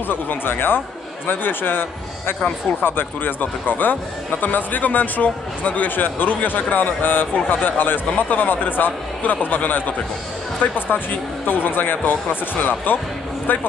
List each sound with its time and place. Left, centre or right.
0.1 s a man's voice: left
7.3 s speech: left
7.6 s speech: left